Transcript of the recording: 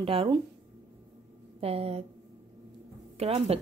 ዳሩን በግራም።